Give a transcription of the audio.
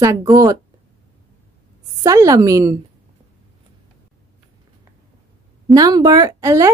Sagot: salamin. Number 11.